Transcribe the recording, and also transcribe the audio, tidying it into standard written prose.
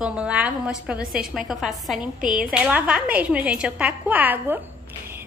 Vamos lá, vou mostrar pra vocês como é que eu faço essa limpeza. É lavar mesmo, gente. Eu taco água.